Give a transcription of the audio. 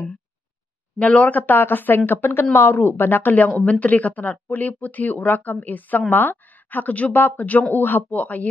Nalor kata ka seng ka penken maru banakaliang u menteri katanat puli puthi urakam e sangma hak jubab ka jong u hapo ka.